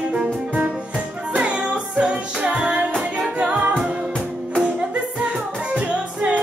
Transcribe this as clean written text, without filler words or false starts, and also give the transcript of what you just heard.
'Cause ain't no sunshine when you're gone, and this house just ain't.